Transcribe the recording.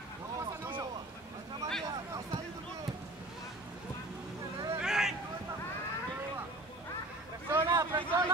Boa, boa. Vai trabalhando, vai saindo dele. Pressiona, pressiona.